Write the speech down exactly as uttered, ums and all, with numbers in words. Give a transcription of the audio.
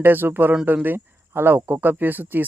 అంటే సూపర్ ఉంటుంది. అలా ఒక్కొక్క పీసు తీసు.